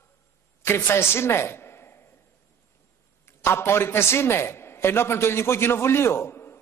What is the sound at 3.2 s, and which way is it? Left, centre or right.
A man's voice, left.